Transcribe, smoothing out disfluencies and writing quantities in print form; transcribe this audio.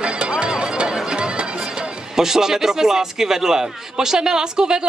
Pošleme trochu lásky vedle. Pošleme lásku vedle.